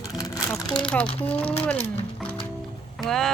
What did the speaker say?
ขอบคุณ ขอบคุณ ว้าว.